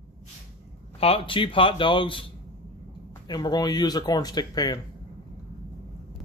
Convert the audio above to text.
Cheap hot dogs, and we're going to use a corn stick pan.